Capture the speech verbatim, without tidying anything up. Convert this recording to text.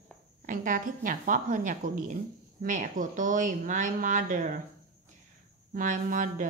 Anh ta thích nhạc pop hơn nhạc cổ điển. Mẹ của tôi, my mother. My mother.